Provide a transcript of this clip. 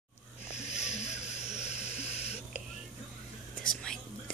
Okay. This might.